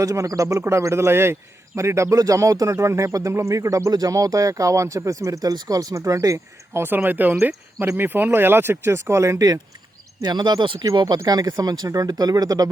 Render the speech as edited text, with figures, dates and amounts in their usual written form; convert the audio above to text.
రోజు మనకు డబ్బులు కూడా విడుదలయ్యాయి. మరి డబ్బులు జమ అవుతున్నటువంటి నేపథ్యంలో మీకు డబ్బులు జమ అవుతాయా కావా అని చెప్పేసి మీరు తెలుసుకోవాల్సినటువంటి అవసరం అయితే ఉంది. మరి మీ ఫోన్లో ఎలా చెక్ చేసుకోవాలంటే ఈ అన్నదాత సుఖీభవ పథకానికి సంబంధించినటువంటి తొలి విడత డబ్బులు.